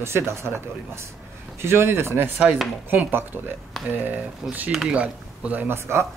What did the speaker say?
として出されております。非常にですね、サイズもコンパクトで、この CD がございますが、